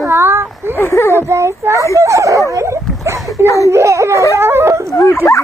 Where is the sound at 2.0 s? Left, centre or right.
Right.